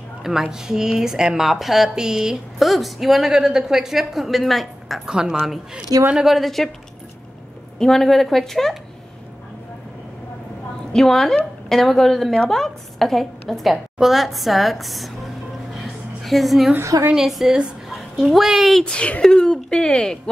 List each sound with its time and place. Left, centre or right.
0.2 s speech: centre
2.6 s a woman's voice: centre
5.0 s speech: centre
6.1 s a woman's voice: centre
7.8 s a woman's voice: centre
11.0 s a woman's voice: centre
15.7 s a sound: centre
17.3 s a woman's voice: centre
18.9 s speech: left
19.2 s speech: centre